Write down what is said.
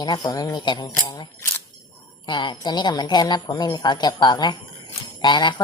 นะผมมันมีแต่แพงๆนะ ตัวนี้ก็เหมือนเดิมนะผมไม่มีของเก็บปอกนะ แต่อนาคต